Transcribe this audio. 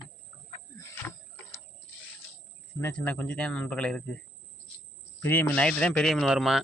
சின்ன சின்ன குஞ்சு தான் நண்பர்களே இருக்குது. பெரிய மீன் நைட்டு தான் பெரிய மீன் வருமா.